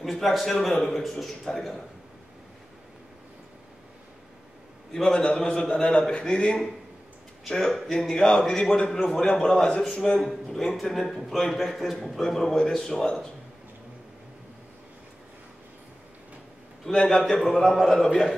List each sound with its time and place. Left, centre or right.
0.0 s a man's voice: centre
4.9 s a man's voice: centre
10.2 s a man's voice: centre
16.9 s a man's voice: centre
17.2 s a man's voice: centre